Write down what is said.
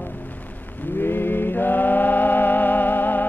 Rita.